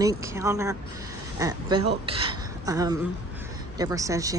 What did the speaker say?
Neat counter at Belk. Deborah says she